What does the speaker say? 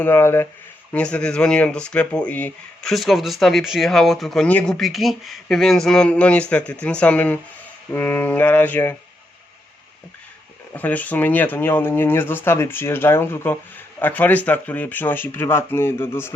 No ale niestety dzwoniłem do sklepu i wszystko w dostawie przyjechało, tylko nie gupiki, więc no niestety, tym samym na razie, chociaż w sumie nie, to nie one nie z dostawy przyjeżdżają, tylko akwarysta, który je przynosi prywatny do sklepu.